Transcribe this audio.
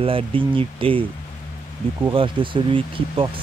La dignité, du courage de celui qui porte.